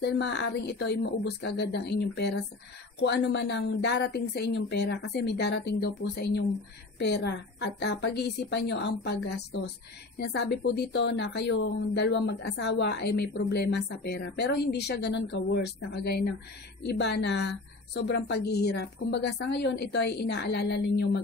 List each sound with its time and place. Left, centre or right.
0.0 s speech: left